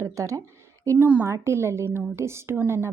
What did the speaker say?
ಇನ್ನು ಮಾಟಿಲಲ್ಲಿ ನೋಡಿ ಸ್ಟೋನನ್ನು.